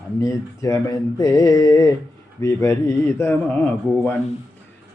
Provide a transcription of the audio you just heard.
സാന്നിധ്യമെന്തേ വിപരീതമാകുവാൻ.